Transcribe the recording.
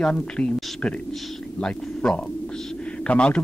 Unclean spirits, like frogs, come out of